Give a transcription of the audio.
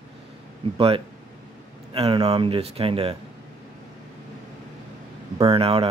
But I don't know, I'm just kind of burnt out.